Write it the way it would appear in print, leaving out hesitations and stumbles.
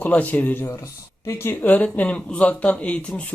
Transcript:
Okula çeviriyoruz. Peki öğretmenim, uzaktan eğitim